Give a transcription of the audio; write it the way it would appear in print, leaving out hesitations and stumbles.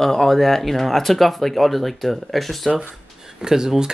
All that, you know, I took off like all the extra stuff because it was